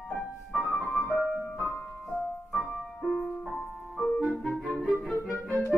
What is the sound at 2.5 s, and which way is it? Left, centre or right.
Music, centre.